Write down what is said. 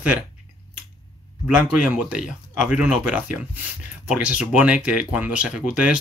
Hacer blanco y en botella, abrir una operación, porque se supone que cuando se ejecute.